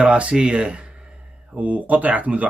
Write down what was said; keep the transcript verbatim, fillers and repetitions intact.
دراسية وقطعت منذ.